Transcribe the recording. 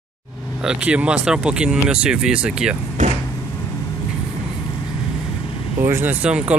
Aqui, mostrar um pouquinho do meu serviço aqui, ó. Hoje nós estamos